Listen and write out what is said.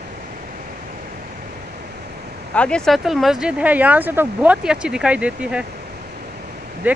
आगे सरथल मस्जिद है, यहाँ से तो बहुत ही अच्छी दिखाई देती है। देख।